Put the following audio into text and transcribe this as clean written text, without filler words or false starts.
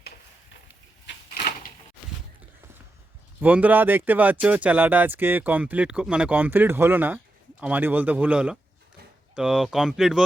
বন্ধুরা দেখতে পাচ্ছ চালাটা আজকে কমপ্লিট, মানে কমপ্লিট হলো না, আমারই বলতে ভুল হলো। তো কমপ্লিট।